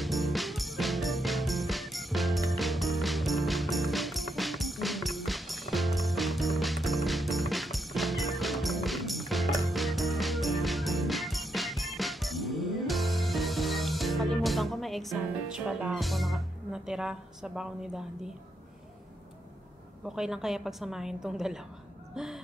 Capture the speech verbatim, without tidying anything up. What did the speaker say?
Kalimutan ko may egg sandwich pala ako na natira sa baon ni Daddy. Okay lang kaya pagsamahin tong dalawa.